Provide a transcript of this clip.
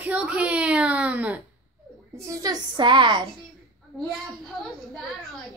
Kill cam. This is just sad. Yeah, post that on.